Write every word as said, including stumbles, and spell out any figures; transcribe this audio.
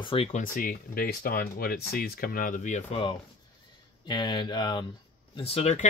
Frequency based on what it sees coming out of the V F O. And, um, and so they're kind